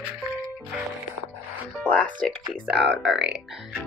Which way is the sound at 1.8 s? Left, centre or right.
Centre.